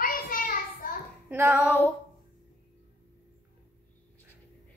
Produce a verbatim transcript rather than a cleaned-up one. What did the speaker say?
Are you saying I suck? No.